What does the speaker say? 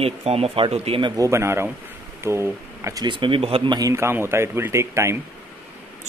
एक form of art होती है, मैं वो बना रहा हूँ। तो एक्चुअली इसमें भी बहुत महीन काम होता है, it will take time.